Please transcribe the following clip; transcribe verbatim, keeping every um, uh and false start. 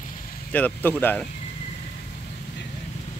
ចេះតែផ្ទុះដែរណា។